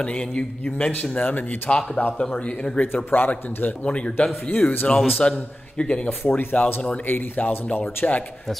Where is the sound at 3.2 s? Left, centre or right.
Left.